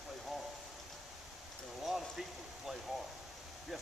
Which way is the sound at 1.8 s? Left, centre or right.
Centre.